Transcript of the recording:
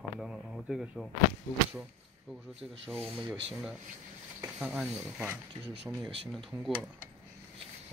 黄灯了。然后这个时候，如果说这个时候我们有行人按按钮的话，就是说明有行人通过了。